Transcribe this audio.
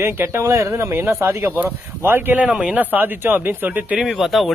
கெட்டவங்களா இருந்து நம்ம என்ன சாதிக்க போறோம், வாழ்க்கையில நம்ம என்ன சாதிச்சோம் அப்படின்னு சொல்லிட்டு திரும்பி பார்த்தா.